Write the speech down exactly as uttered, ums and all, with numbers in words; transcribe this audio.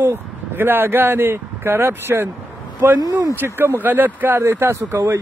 غلاګانې، corruption په نوم چې کوم غلط کار دی تاسو کوئ.